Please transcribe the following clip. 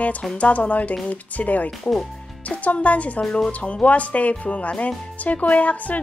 전자저널 등이 비치되어 있고 최첨단 시설로 정보화 시대에 부응하는 최고의 학술.